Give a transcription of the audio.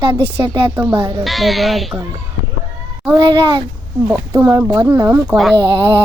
তাদের সাথে এত ভালো ব্যবহার করো, এরা তোমার বদনাম করে।